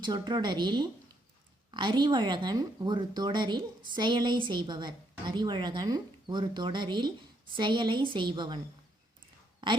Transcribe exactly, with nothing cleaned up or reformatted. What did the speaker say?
சொற்றொடரில் அறிவழகன் ஒரு தொடரில் செயலை செய்பவர். அறிவழகன் ஒரு தொடரில் செயலை செய்பவன்.